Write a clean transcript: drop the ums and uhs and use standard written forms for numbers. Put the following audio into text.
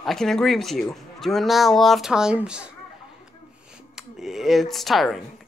I can agree with you. Doing that a lot of times, it's tiring.